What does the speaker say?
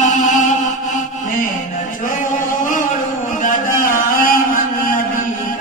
मैं न छोड़ूंगा दामन नबी।